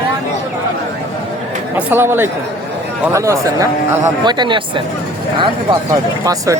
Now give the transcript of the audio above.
আসসালামু আলাইকুম, ভালো আছেন না? আলহামদুলিল্লাহ। কয়টা নিয়ে আসছেন? আনছি 5-6টা। 5-6।